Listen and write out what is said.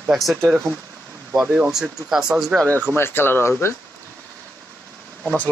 Back সাইডটা এরকম বডির অংশ একটু কাজ আসবে, আর এরকম এক কালার হবে।